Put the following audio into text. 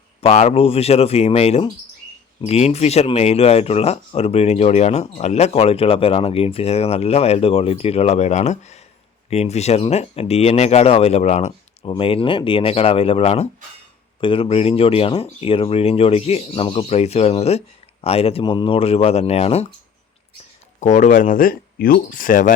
പാർ blue Fisher ഫീമെയിലും green Fisher മെയിലും ആയിട്ടുള്ള ഒരു ബ്രീഡിംഗ് ജോഡിയാണ്. നല്ല ക്വാളിറ്റിയുള്ള പേരാണ്. ഗ്രീൻ ഫിഷർ നല്ല വൈൽഡ് ക്വാളിറ്റിയിലുള്ള പേരാണ്. ഗ്രീൻ ഫിഷറിന് DNA കാർഡും അവൈലബിൾ ആണ്. അപ്പോൾ മെയിലിന് DNA card available ആണ്. അപ്പോൾ ഇതൊരു ബ്രീഡിംഗ് ജോഡിയാണ്. ഈ ഒരു ബ്രീഡിംഗ് ജോഡിക്ക് നമുക്ക് പ്രൈസ് വരുന്നത് 1300 രൂപ തന്നെയാണ്. കോഡ് വരുന്നത് U7.